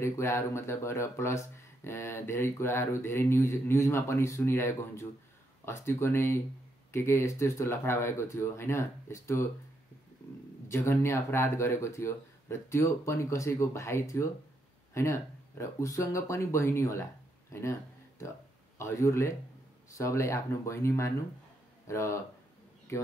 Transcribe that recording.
कुराहरू मतलब र प्लस धेरै कुराहरू धेरै न्युजमा पनि सुनिरहेको हुन्छु। अस्तिको नै के के यस्तो यस्तो लफडा भएको थियो हैन, यस्तो जघन्य अपराध गरेको थियो र त्यो पनि कसैको भाइ थियो हैन, र उसँग पनि बहिनी होला हैन। त हजुरले सबलाई आफ्नो बहिनी मान्नु र के।